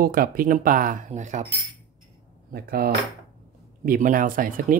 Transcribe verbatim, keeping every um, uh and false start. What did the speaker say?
กับพริกน้ำปลานะครับ แล้วก็ บีบมะนาวใส่สักนิด